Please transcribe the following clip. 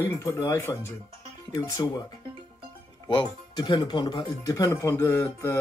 Even put the iPhones in, it would still work. Whoa. Depend upon the.